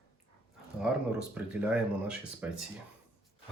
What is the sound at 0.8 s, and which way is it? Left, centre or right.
Speech, centre.